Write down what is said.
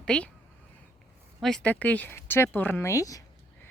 Ось такий чепурний.